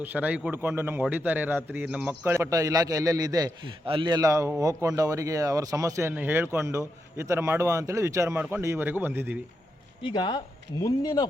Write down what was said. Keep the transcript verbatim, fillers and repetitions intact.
ಶರಾಯಿ ಕುಡ್ಕೊಂಡು ನಮ್ಗೆ ಹೊಡಿತಾರೆ ರಾತ್ರಿ. ನಮ್ಮ ಮಕ್ಕಳ ಪಟ್ಟ ಇಲಾಖೆ ಎಲ್ಲೆಲ್ಲಿ ಇದೆ ಅಲ್ಲಿ ಎಲ್ಲ ಹೋಗ್ಕೊಂಡು ಅವರಿಗೆ ಅವರ ಸಮಸ್ಯೆಯನ್ನು ಹೇಳ್ಕೊಂಡು ಈ ಥರ ಮಾಡುವ ಅಂತೇಳಿ ವಿಚಾರ ಮಾಡ್ಕೊಂಡು ಈವರೆಗೂ ಬಂದಿದ್ದೀವಿ. ಈಗ ಮುಂದಿನ.